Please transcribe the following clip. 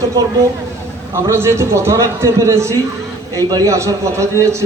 করব। আমরা যেহেতু কথা রাখতে পেরেছি, এই বাড়ি আসার কথা দিয়েছি।